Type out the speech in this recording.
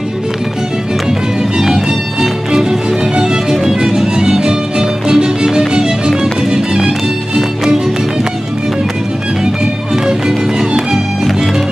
(no speech)